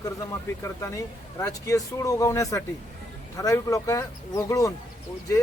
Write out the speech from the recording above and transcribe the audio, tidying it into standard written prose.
कर्जमाफी करताना राजकीय सूड उगवण्यासाठी ठराविक लोक वगळून जे.